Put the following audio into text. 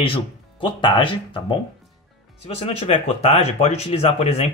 Queijo cottage, tá bom? Se você não tiver cottage, pode utilizar, por exemplo,